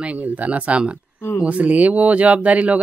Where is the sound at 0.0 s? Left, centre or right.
Right.